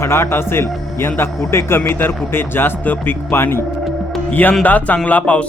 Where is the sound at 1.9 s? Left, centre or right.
Left.